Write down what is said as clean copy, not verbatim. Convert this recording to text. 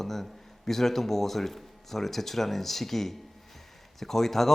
미술활동 보고서를 제출하는 시기 이제 거의.